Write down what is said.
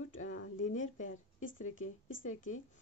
Linear pair इस तरह के।